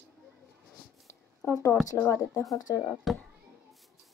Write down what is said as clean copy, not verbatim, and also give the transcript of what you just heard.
अब टॉर्च लगा देते हैं हर जगह पे।